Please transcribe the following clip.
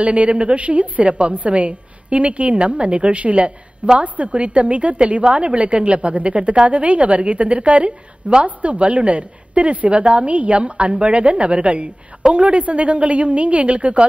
நேரம் நிகழ்ச்சியின் சிறப்பு அம்சமே. இன்னைக்கு நம்ம நிகழ்ச்சியில வாஸ்து குறித்த மிக தெளிவான விளக்கங்களை பகிர்ந்துக்கிறதுக்காகவே இங்க வருகை தந்திருக்காரு வாஸ்து வல்லுநர் திரு சிவகாமி எம் அன்பழகன் அவர்கள். உங்களுடைய சந்தேகங்களையும் நீங்க எங்களுக்கு கால்